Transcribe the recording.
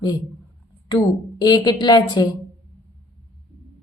2. Two એ કેટલા છે?